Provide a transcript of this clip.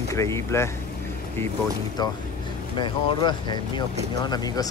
Increíble y bonito. Mejor, en mi opinión, amigos.